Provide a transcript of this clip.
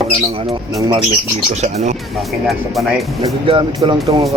Muna ng magnet dito sa makina sa panahi. Nagagamit ko lang ito mga.